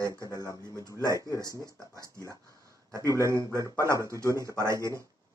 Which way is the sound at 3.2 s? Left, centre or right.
Right.